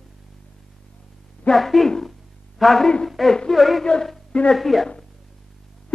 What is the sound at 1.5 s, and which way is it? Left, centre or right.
A man's voice, centre.